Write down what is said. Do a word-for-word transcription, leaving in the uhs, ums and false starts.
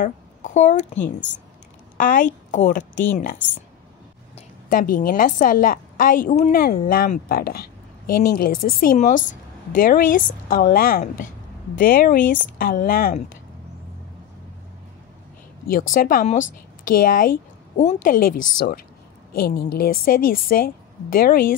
Curtains. Hay cortinas. También en la sala hay una lámpara. En inglés decimos there is a lamp. There is a lamp. Y observamos que hay un televisor. En inglés se dice there is.